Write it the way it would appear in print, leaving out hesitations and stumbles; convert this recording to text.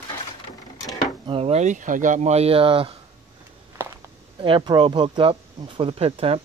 Alrighty, I got my air probe hooked up for the pit temp.